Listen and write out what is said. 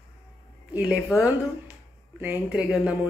E levando, né, entregando na mão.